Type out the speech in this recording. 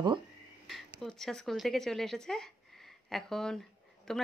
উৎসাহ স্কুল থেকে চলে এসেছে এখন। তোমরা।